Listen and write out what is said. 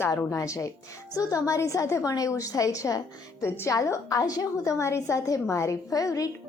સારું ના જાય. શું તમારી સાથે પણ એવું જ થાય છે? તો ચાલો, આજે હું તમારી સાથે મારી ફેવરિટ